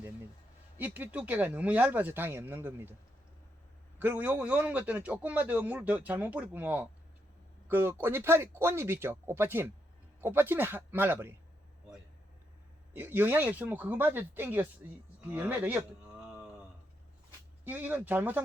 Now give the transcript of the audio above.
됩니다. 잎이 두께가 너무 얇아서 당이 없는 겁니다. 그리고 요런 것들은 조금만 더 물 더 잘못 뿌리면 그 꽃잎 있죠. 꽃받침이 말라버려요. 영양이 없으면 그거마저 땡기가 열매도 이건 잘못하면.